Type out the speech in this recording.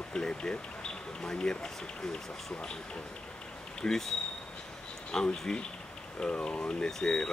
Plaider de manière à ce que ça soit encore plus en vue. On essaiera.